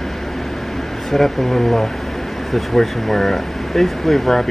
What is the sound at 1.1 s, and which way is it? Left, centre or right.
Speech, centre.